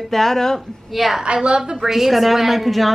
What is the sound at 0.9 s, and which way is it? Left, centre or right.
Speech, centre.